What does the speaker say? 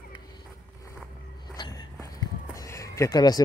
Kiakala se.